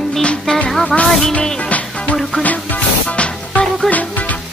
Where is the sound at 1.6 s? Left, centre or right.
Left.